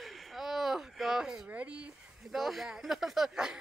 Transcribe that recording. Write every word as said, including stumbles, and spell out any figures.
Oh gosh. Okay, ready to go back. No, no.